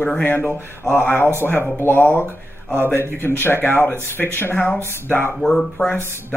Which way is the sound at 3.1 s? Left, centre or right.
Left.